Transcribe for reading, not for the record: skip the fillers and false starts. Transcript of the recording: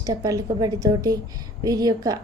పలుకుబడితోటి వీరి యొక్క.